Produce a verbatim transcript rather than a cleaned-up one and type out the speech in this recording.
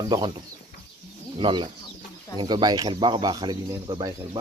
Doxantu loolu la. Ngeen koy bàyyi xel baax a baax, xale bi ngeen koy bàyyi xel baax.